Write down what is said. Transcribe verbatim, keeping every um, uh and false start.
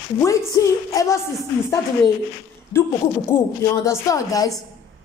Wetin ever since e start to dey do kpuku kpuku, you understand, guys?